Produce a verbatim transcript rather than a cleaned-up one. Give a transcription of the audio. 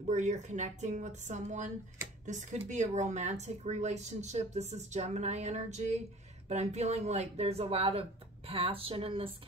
Where you're connecting with someone. This could be a romantic relationship. This is Gemini energy, but I'm feeling like there's a lot of passion in this.